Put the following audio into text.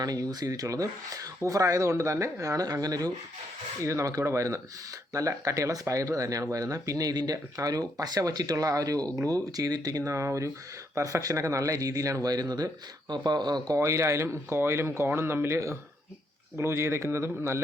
Use ചെയ്തിട്ടുള്ളത്. Woofer ആയതുകൊണ്ട് തന്നെ ആണ് അങ്ങനൊരു ഇത് നമുക്കിവിടെ വരുന്നത്. നല്ല കട്ടിയുള്ള സ്പൈഡർ തന്നെയാണ് വരുന്നത്. പിന്നെ ഇതിന്റെ ആ ഒരു പശ വച്ചിട്ടുള്ള ആ ഒരു ഗ്ലൂ ചെയ്തിട്ടിരിക്കുന്ന ആ ഒരു പെർഫെക്ഷനൊക്കെ നല്ല രീതിയിലാണ് വരുന്നത്. അപ്പോൾ കോയിലായാലും കോയിലും കോണും തമ്മിൽ ഗ്ലൂ ചെയ്തേക്കുന്നതും നല്ല